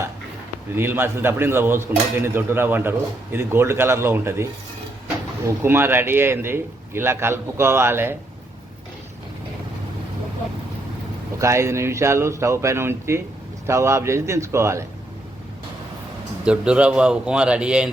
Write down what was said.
నీళ్ళు మసిలేటప్పుడు ఇందులో పోసుకున్నాం. దీన్ని దొడ్డు రవ్వ అంటారు. ఇది గోల్డ్ కలర్లో ఉంటుంది. ఉప్మా రెడీ అయింది. ఇలా కలుపుకోవాలి. ఒక 5 నిమిషాలు స్టవ్ పైన ఉంచి స్టవ్ ఆఫ్ చేసి దించుకోవాలి. దొడ్డు రవ్వ ఉప్మా రెడీ అయింది.